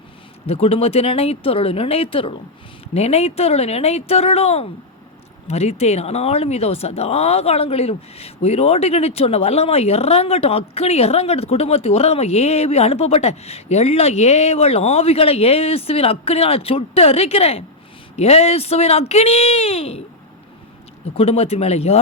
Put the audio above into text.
இந்த குடும்பத்தை நினைத்தருளும், நினைத்தருளும், நினைத்தருளும், நினைத்தருளும். மரித்தேன், ஆனாலும் இதோ சதா காலங்களிலும் உயிரோடு சொன்ன வல்லமா இறங்கட்டும், அக்கினி இறங்கட்டும். குடும்பத்தை உரமாக ஏவி அனுப்பப்பட்ட எல்லா ஏவல் ஆவிகளை இயேசுவின் அக்கினியால் சுட்டு எரிக்கிறேன். இயேசுவின் அக்கினி இந்த குடும்பத்தின் மேலே.